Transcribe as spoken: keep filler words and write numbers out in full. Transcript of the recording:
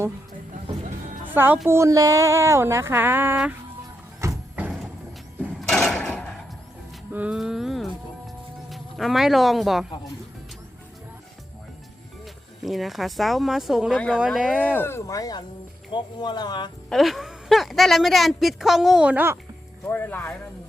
เสาปูนแล้วนะคะ อืมเอาไม้รองบ่ นี่นะคะ เสามาส่งเรียบร้อยแล้ว ไม้อันคอกงัวแล้วฮะ แต่เราไม่ได้อันปิดข้องูเนาะ ช่วยหลายนะ